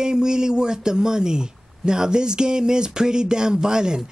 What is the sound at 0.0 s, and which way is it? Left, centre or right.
Speech, right.